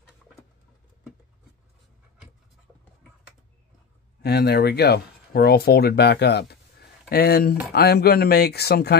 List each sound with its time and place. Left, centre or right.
4.2 s speech: left